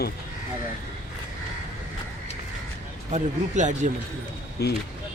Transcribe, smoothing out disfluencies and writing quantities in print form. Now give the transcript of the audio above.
మరి గ్రూప్లో యాడ్ చేయమంటున్నారు.